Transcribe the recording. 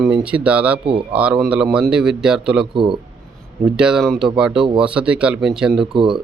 దాదాపు 600 మంది విద్యార్థులకు విద్యాదానంతో పాటు వసతి కల్పించేందుకు.